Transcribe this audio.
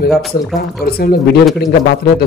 Megapixel का। और इसमें हम लोग वीडियो रिकॉर्डिंग का बात रहे तो।